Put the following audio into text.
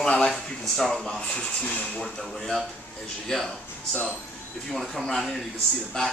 I like for people to start with about 15 and work their way up as you go. So if you want to come around here, you can see the back.